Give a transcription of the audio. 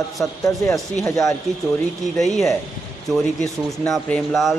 70 से 80 हजार की चोरी की गई है। चोरी की सूचना प्रेमलाल।